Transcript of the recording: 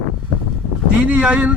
Dini yayın.